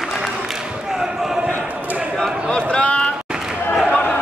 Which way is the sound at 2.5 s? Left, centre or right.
Left.